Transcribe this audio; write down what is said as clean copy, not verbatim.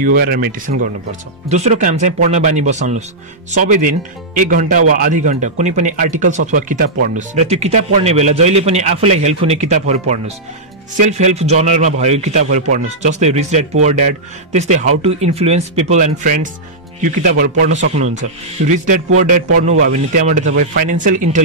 योगा र मेडिटेसन गर्नुपर्छ। दोस्रो काम चाहिँ पढ्न बानी बसाल्नुहोस्। सबै दिन 1 घण्टा वा आधी घण्टा कुनै पनि आर्टिकल्स अथवा किताब पढ्नुहोस् र त्यो किताब पढ्ने बेला जहिले पनि आफूलाई हेल्प हुने किताबहरू पढ्नुहोस्। सेल्फ हेल्प जनरमा भएको किताबहरू पढ्नुहोस्, जस्तै rich dad poor dad, त्यस्तै how to influence people and friends, यो किताबहरू पढ्न सक्नुहुन्छ। Rich dad poor dad पढ्नुभयो भने त्यहाँबाट तपाईँ फाइनेन्सियल।